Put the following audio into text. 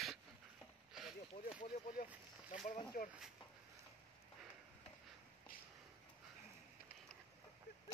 Polio, polio, polio, polio. Number 1 chor.